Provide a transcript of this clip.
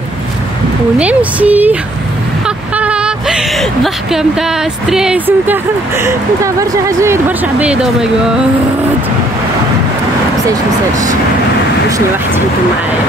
ونمشي. ضحكة متاع stress متاع برشا حاجات، برشا عباد. Oh my God، مساش مساش مش وحدي، أنتم معايا.